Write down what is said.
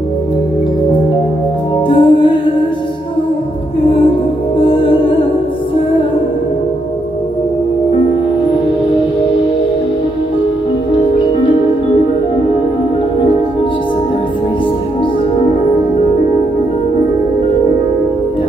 She said there are three steps.